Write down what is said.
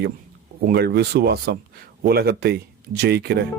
உங்கள் விசுவாசம் உலகத்தை ஜெயிக்கிற.